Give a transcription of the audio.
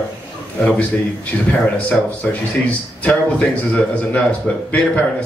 And obviously she's a parent herself, so she sees terrible things as a nurse, but being a parent